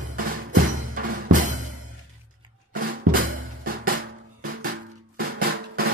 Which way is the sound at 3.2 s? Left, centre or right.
Right.